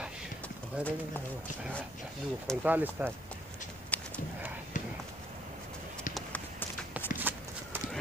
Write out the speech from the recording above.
Dai, dai, dai, dai. Due, frontale stai.